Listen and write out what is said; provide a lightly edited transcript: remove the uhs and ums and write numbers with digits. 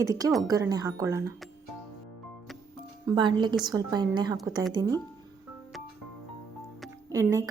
ಇದಕ್ಕೆ ಒಗ್ಗರಣೆ ಹಾಕ್ಕೊಳ್ಳೋಣ. ಬಾಣಲೆಗೆ ಸ್ವಲ್ಪ ಎಣ್ಣೆ ಹಾಕೋತಾ ಇದ್ದೀನಿ. ಎಣ್ಣೆ.